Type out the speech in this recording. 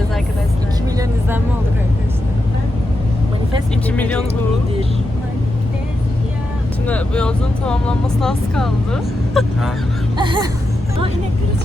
Arkadaşlar. 2 milyon izlenme olduk arkadaşlar. Manifest 2 milyon who? Şimdi bu yolculuğun tamamlanmasına az kaldı. Ha. Aa, inekleri.